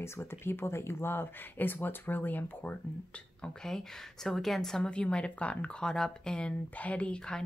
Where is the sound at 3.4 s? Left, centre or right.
Centre.